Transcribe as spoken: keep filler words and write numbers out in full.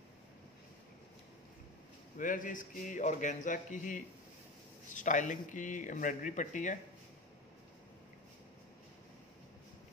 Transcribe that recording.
Where जी इसकी organza की ही styling की एम्ब्रॉयडरी पट्टी है।